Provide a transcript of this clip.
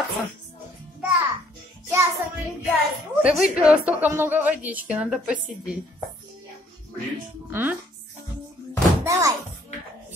Да. Сейчас отвлекаю. Ты выпила столько много водички, надо посидеть. М? Давай.